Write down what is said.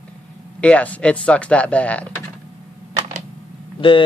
Yes, it sucks that bad. The